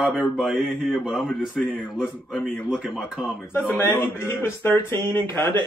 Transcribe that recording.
Everybody in here, but I'm gonna just sit here and listen. I mean, look at my comics. Listen, man, he was 13 and kind of